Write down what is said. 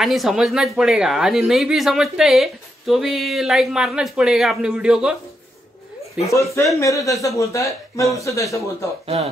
आणि समझना पड़ेगा आणि नहीं भी समझता है तो भी लाइक मारना पड़ेगा अपने वीडियो को। वो सेम मेरे जैसा बोलता है, मैं उससे जैसा बोलता हूँ।